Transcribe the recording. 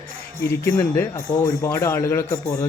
ഇരിക്കുന്നുണ്ട്. അപ്പോൾ ഒരുപാട് ആളുകളൊക്കെ പുറകിൽ.